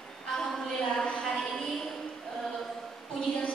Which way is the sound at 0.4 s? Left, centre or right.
Centre.